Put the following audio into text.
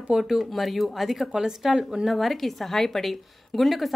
పోటు మరియు అధిక కొలెస్ట్రాల్ ఉన్నవారికి సహాయపడి గుండెకు.